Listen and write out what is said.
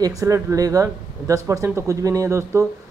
Accelerate लेगा। 10% तो कुछ भी नहीं है दोस्तों।